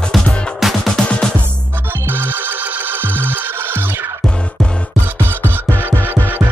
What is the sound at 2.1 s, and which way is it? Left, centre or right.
Music, right.